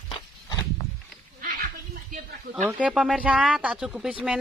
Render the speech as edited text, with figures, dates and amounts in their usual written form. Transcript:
Oke pemirsa, tak cukupi semene.